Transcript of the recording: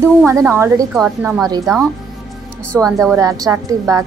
இதுவும் வந்து நான் ஆல்ரெடி காட்டின மாதிரி தான். ஸோ அந்த ஒரு அட்ராக்டிவ் பேக்.